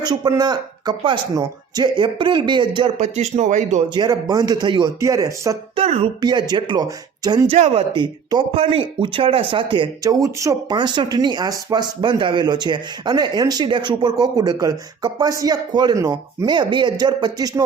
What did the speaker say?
ઉપરના કપાસનો જે એપ્રિલ 2025નો વાયદો જ્યારે બંધ થયો ત્યારે 17 રૂપિયા જેટલો ઝંઝાવાતી તોફાની ઉછાળા સાથે 1465ની આસપાસ બંધ આવેલો છે. અને એનસીડેક્સ ઉપર કોકુડકલ કપાસિયા ખોળનો મે 2025નો.